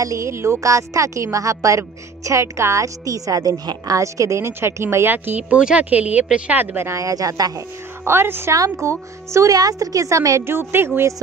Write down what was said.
वाले लोक आस्था के महापर्व छठ का आज तीसरा दिन है। आज के दिन छठी मैया की पूजा के लिए प्रसाद बनाया जाता है और शाम को सूर्यास्त के समय डूबते हुए।